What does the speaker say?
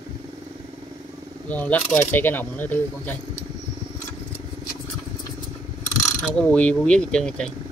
Con lắc qua xây cái nòng nữa thứ con trai. Không có vui vui biết gì chân này trời.